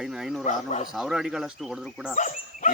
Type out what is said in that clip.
500, 600, 1000 ಅಡಿಗಳಷ್ಟು ಹೊಡೆದ್ರು ಕೂಡ.